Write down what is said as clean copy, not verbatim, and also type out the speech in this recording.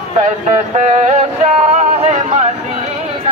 कहते थे शाह मदीना।